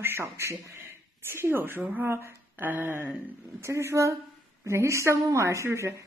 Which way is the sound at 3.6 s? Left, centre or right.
Right.